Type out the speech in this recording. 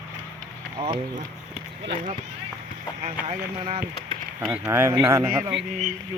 อ๋อ โอเคครับ ห่างหายกันมานาน ห่างหายไปนานนะครับ เรามี